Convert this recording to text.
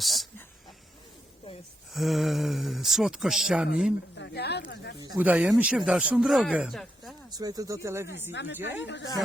Z słodkościami udajemy się w dalszą drogę. Słuchaj, to do telewizji idzie?